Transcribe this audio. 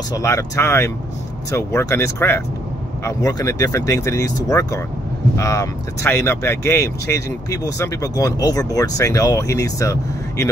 Also a lot of time to work on his craft, work on the different things that he needs to work on, to tighten up that game, changing people. Some people are going overboard saying that, oh, he needs to,